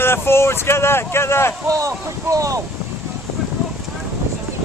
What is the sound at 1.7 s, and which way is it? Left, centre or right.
Speech, right.